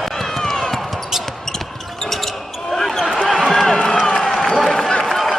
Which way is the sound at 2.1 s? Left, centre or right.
Centre.